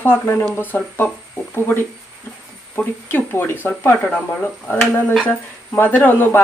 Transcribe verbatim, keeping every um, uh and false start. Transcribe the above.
ഓഫാക്കുന്നതിന് മുമ്പ് സ്വല്പം ഉപ്പുപൊടി, പൊടിക്ക് ഉപ്പുപൊടി സ്വല്പമായിട്ട് ഇടാൻ പാടുള്ളൂ. അതെന്താണെന്ന് വെച്ചാൽ മധുരം ഒന്ന്.